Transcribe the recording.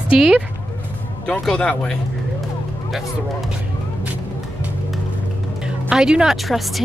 Steve? Don't go that way. That's the wrong way. I do not trust him.